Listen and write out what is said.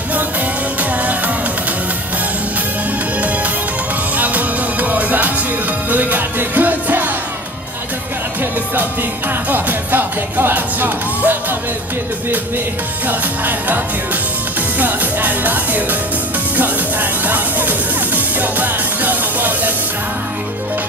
I wanna worry about you. We got the good time. I just gotta tell you something. I can't stop thinking about you. I always believe with me, 'cause I love you, 'cause I love you, 'cause I love you. You're my number one, let's fly.